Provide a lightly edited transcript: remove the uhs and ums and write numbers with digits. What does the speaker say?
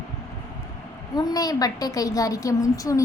ಉಣ್ಣೆ ಬಟ್ಟೆ ಕೈಗಾರಿಕೆ ಮುಂಚೂಣಿ.